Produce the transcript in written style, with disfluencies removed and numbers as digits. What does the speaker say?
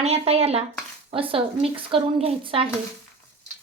आणि आता याला असं मिक्स करून घ्यायचं आहे.